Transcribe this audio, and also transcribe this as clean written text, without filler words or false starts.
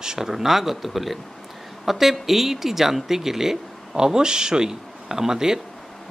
শরণাগত হলেন। অতএব এইটি জানতে গেলে অবশ্যই আমাদের